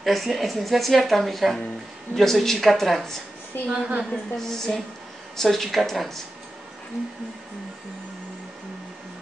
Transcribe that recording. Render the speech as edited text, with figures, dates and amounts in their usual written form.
Es ciencia cierta, mija. Yo soy chica trans. Sí, es lo que estamos Sí, soy chica trans.